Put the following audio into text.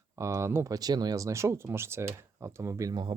Ну, причину я знайшов, тому що це автомобіль мого.